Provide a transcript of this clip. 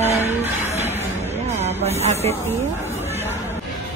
Yeah, bon appetit.